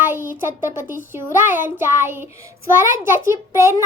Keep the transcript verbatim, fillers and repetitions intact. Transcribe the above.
आई, छत्रपती शिवरायांच्या आई, स्वराज्याची प्रेरणा.